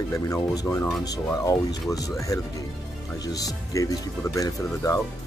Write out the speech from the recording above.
Let me know what was going on. So I always was ahead of the game. I just gave these people the benefit of the doubt.